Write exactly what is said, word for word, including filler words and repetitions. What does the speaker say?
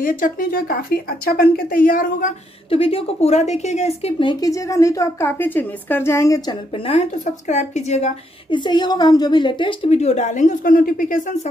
ये चटनी जो है काफ़ी अच्छा बन के तैयार होगा। तो वीडियो को पूरा देखिएगा, स्किप नहीं कीजिएगा, नहीं तो आप काफ़ी चीज मिस कर जाएंगे। चैनल पर नए हैं तो सब्सक्राइब कीजिएगा। इससे ये होगा हम जो भी लेटेस्ट वीडियो डालेंगे उसका नोटिफिकेशन।